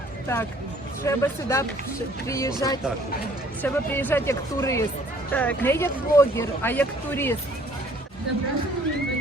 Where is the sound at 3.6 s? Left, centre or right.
Centre.